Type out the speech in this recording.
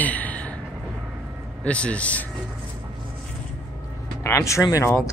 This is, and I'm trimming all